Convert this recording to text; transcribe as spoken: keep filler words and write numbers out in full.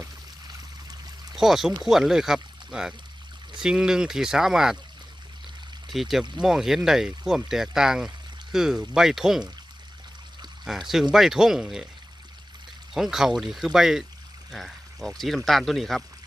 พอสมควรเลยครับอ่า สิ่งหนึ่งที่สามารถ ที่จะมองเห็นได้ความแตกต่างคือใบธง อ่าซึ่งใบธงนี่ ของเขานี่คือใบอ่าออกสีน้ำตาลตัวนี้ครับ